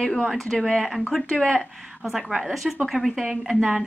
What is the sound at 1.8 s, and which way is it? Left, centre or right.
A woman's voice, centre.